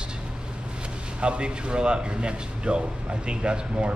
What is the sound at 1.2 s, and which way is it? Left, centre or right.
Speech, right.